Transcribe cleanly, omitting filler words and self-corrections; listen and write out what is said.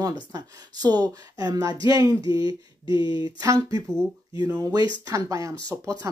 Understand? So na there in dey thank people, you know, wey stand by am, support am.